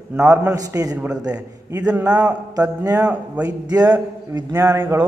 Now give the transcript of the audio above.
Normal ಸ್ಟೇಜ್ಗೆ ಬರ್ತದೆ. ಇದನ್ನು ತಜ್ಞ ವೈದ್ಯ ವಿಜ್ಞಾನಿಗಳು.